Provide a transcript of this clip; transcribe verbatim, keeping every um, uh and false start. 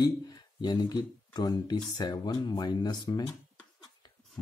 यानी कि twenty seven minus में।